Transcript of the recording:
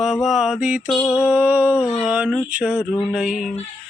అపవాదితో అనుచరునై.